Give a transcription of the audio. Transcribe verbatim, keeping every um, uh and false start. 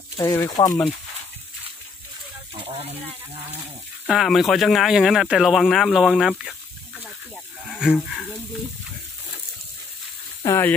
ไปไปคว่ำมัน อ๋อมัน อ่า มันคอยจะง้างอย่างนั้นนะแต่ระวังน้ำระวังน้ำเปียก เปียก เย็นดี อ่า